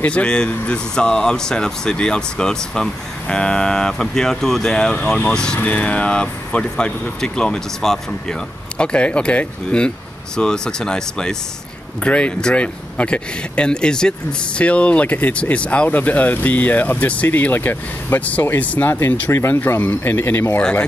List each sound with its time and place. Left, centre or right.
0.0 s speech: centre